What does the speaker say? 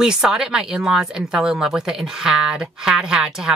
We saw it at my in-laws and fell in love with it and had to have